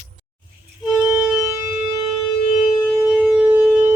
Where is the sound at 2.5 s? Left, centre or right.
Left.